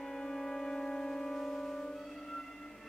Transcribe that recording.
(no speech)